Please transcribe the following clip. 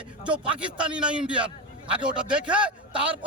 যে পাকিস্তানি না ইন্ডিয়ান, আগে ওটা দেখে তারপর।